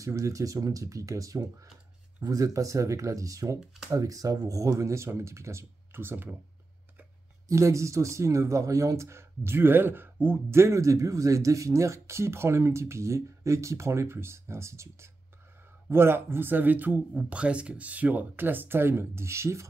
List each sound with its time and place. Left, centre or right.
0.0 s speech: right
7.4 s speech: right